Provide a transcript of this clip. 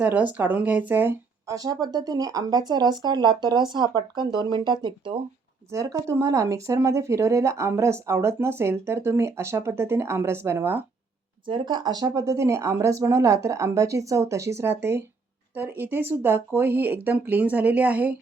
रस काढून घ्यायचा आहे. अशा पद्धतीने आंब्याचा रस काढला तर रस हा पटकन 2 मिनिटात निघतो. जर का तुम्हाला मिक्सरमध्ये फिरवलेला आमरस आवडत नसेल तर तुम्ही अशा पद्धतीने आमरस बनवा. जर का अशा पद्धतीने आमरस बनवला तर आंब्याची चव तशीच राहते. तर इथे सुद्धा कोय ही एकदम क्लीन झालेली आहे.